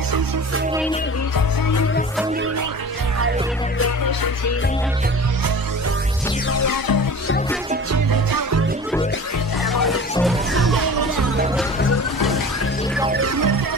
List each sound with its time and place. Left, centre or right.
6.5 s music: left
8.1 s music: right
9.8 s music: centre
10.7 s music: right